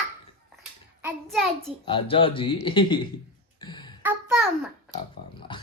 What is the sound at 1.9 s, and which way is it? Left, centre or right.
A man's voice, centre.